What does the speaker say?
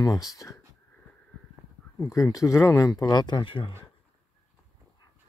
Most. Mógłbym tu dronem polatać, ale...